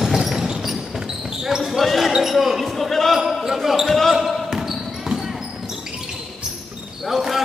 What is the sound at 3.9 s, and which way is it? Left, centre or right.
Basketball bounce, centre.